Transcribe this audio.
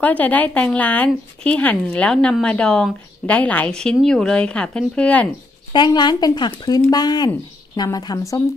ก็จะได้แตงร้านที่หั่นแล้วนำมาดองได้หลายชิ้นอยู่เลยค่ะเพื่อนๆ แตงร้านเป็นผักพื้นบ้านนำมาทำส้ม